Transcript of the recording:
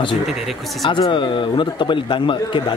अत्यन्तै धेरै खुसी छ। आज हुन त तपाईँले दाङमा के?